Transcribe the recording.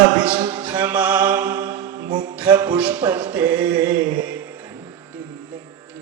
വിശുദ്ധമാം മുഗ്ധപുഷ്പത്തെ കണ്ടില്ലെങ്കിൽ.